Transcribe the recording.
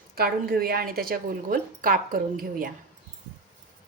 काढून घेऊया आणि त्याच्या गोल गोल काप करून घेऊया.